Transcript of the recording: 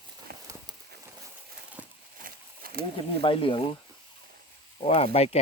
นี่มันจะมีใบเหลือง เพราะว่าใบแก่